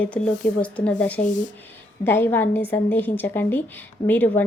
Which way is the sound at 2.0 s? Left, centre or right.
Centre.